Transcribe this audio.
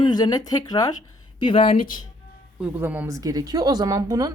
Üzerine tekrar bir vernik uygulamamız gerekiyor. O zaman bunun